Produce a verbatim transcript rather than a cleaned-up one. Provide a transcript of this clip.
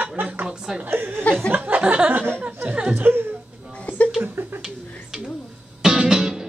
俺の鼓膜最後。じゃあどうぞ。